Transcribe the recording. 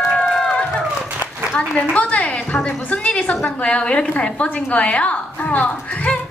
아니, 멤버들 다들 무슨 일이 있었던 거예요? 왜 이렇게 다 예뻐진 거예요? 어머.